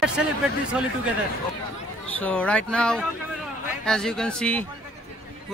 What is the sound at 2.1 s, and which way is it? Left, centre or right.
Speech, centre.